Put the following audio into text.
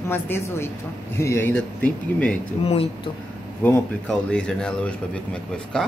Umas 18. E ainda tem pigmento? Muito. Vamos aplicar o laser nela hoje para ver como é que vai ficar?